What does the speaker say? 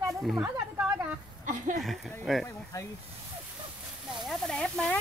Mở ra tôi coi kìa. Đẹp, tao đẹp mà.